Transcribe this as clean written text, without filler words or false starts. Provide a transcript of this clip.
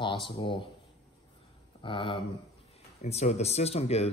Possible. And so the system